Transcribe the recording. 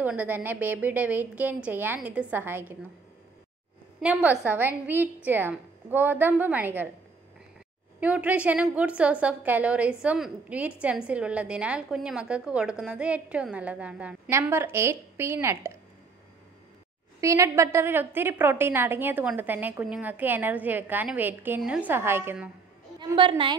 കൊണ്ട് തന്നെ ബേബിയുടെ വെയിറ്റ് ഗെയിൻ ചെയ്യാൻ ഇത് സഹായിക്കുന്നു. Number 7, wheat germ, ഗോതമ്പ് മണികൾ. ന്യൂട്രീഷനും good source of കലോറീസും wheat ജെംസിൽ ഉള്ളതിനാൽ കുഞ്ഞുമക്കൾക്ക് കൊടുക്കുന്നത് ഏറ്റവും നല്ലതാണ്. Number 8, peanut. Peanut ബട്ടറിൽ ഒത്തിരി പ്രോട്ടീൻ അടങ്ങിയത് കൊണ്ട് തന്നെ കുഞ്ഞുങ്ങൾക്ക് എനർജി വെക്കാനും വെയിറ്റ് ഗെയിനിനും സഹായിക്കുന്നു. നമ്പർ 9.